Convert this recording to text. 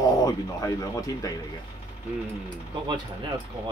哦，原來係兩個天地嚟嘅。個個場都有個個。